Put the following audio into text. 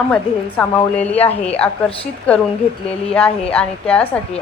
मध्ये सामावलेली आहे, आकर्षित करून घेतलेली आहे आणि त्यासाठी.